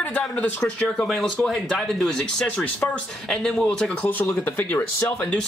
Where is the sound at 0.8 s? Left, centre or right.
Centre.